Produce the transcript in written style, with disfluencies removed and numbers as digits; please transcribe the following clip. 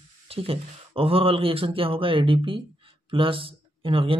ठीक है, overall reaction क्या होगा, ADP plus inorganic.